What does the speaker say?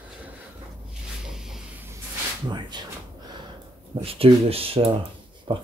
Right, let's do this.